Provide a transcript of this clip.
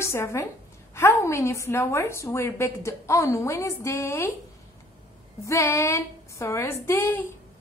7. How many flowers were picked on Wednesday than Thursday?